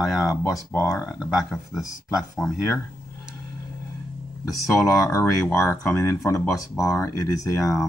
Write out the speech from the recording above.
Busbar at the back of this platform here. The solar array wire coming in from the bus bar. It is a